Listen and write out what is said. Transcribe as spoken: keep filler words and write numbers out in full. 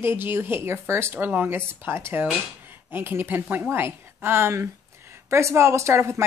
Did you hit your first or longest plateau, and can you pinpoint why? Um, first of all, we'll start off with my